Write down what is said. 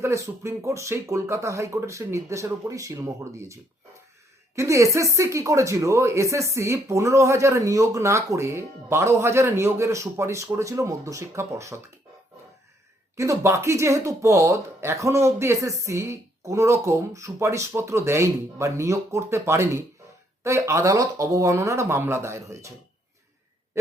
Supreme court সেই কলকাতা হাইকোর্টের সেই নির্দেশের উপরই সিলমোহর দিয়েছিল। কিন্তু এসএসসি কি করেছিল? এসএসসি 15,000 নিয়োগ না করে 12,000 নিয়োগের সুপারিশ করেছিল মধ্যশিক্ষা পর্ষদকে। কিন্তু বাকি যেহেতু পদ এখনো অবধি এসএসসি কোনো রকম সুপারিশপত্র দেয়নি বা নিয়োগ করতে পারেনি, তাই আদালত অবমাননার মামলা দায়ের হয়েছে।